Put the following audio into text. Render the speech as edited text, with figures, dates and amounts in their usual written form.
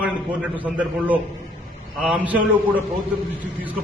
కోరినట్టు సందర్భంలో ఆ అంశంలో కూడా ప్రభుత్వం దృష్టికి.